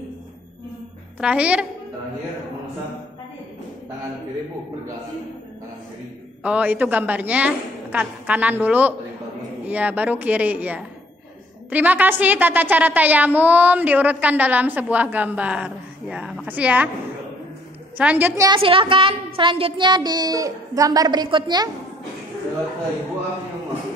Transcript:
Terakhir? Terakhir mengusap tangan kiri, Bu, pergelangan tangan kiri. Oh, itu gambarnya kanan dulu. Ya, baru kiri ya. Terima kasih, tata cara tayamum diurutkan dalam sebuah gambar. Ya, makasih ya. Selanjutnya silahkan. Selanjutnya di gambar berikutnya. Ibu.